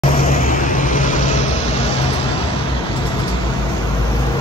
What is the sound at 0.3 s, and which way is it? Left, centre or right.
Vehicle, left.